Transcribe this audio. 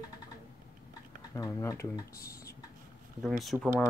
No, I'm not doing... I'm doing Super Mario.